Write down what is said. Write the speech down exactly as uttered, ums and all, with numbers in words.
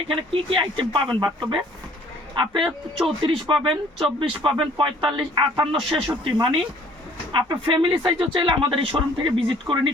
এখানে কি কি আইটেম পাবেন বাথটবে? আপনি চৌত্রিশ পাবেন, চব্বিশ পাবেন, পঁয়তাল্লিশ, আটান্ন, ছেষট্টি। মানে আপনি ফ্যামিলি সাইজও চাইলে আমাদের এই শোরুম থেকে ভিজিট করে নিতে।